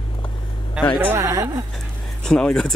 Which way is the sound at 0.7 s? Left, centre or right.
Centre.